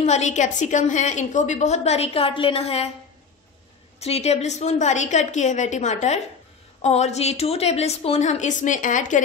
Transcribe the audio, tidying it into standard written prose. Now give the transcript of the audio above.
वाली कैप्सिकम है, इनको भी बहुत बारीक काट लेना है। 3 टेबलस्पून बारीक कट किए हुए टमाटर और जी 2 टेबलस्पून हम इसमें ऐड करें।